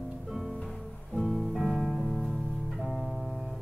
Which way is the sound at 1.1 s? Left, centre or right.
Centre.